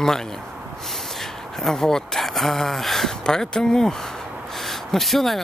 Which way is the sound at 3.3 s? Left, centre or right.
Left.